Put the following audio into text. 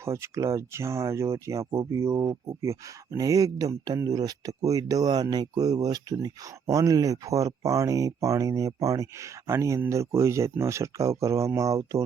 First class, જ્યાં જો ત્યાં કોબીઓ કોબીઓ અને એકદમ તંદુરસ્ત, કોઈ દવા નહીં, કોઈ વસ્તુ નહીં, ઓનલી ફોર પાણી, પાણી ને પાણી. આની અંદર કોઈ જાતનો છંટકાવ કરવામાં આવતો.